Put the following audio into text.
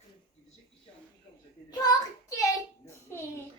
Çok çekti.